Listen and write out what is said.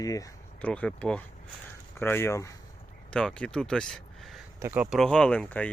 Її трохи по краям. Так, і тут ось така прогалинка є.